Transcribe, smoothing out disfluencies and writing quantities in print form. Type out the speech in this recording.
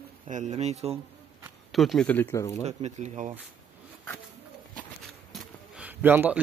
50 ming so'm. 4 metrliklar bular. 4 metrlik havo. Bu yoqda.